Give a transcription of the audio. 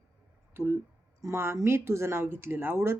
मी तुझं नाव घेतलेलं आवडत.